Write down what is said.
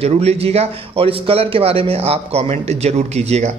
जरूर लीजिएगा और इस कलर के बारे में आप कमेंट जरूर कीजिएगा।